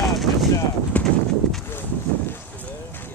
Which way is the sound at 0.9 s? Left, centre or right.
Left.